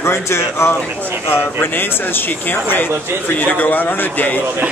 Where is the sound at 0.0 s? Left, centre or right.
Left.